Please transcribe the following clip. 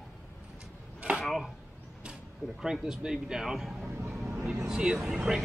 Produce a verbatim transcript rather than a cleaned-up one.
Now, I'm gonna crank this baby down. You can see it when you crank